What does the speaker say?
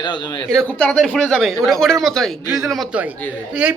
এটা খুব তাড়াতাড়ি ফুলে যাবে, ওটার মতোই, গ্রিজেলের মতোই। তো এই।